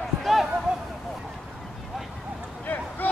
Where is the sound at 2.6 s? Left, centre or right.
Left.